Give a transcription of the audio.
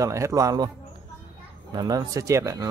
Lại hết loa luôn, là nó sẽ che lại.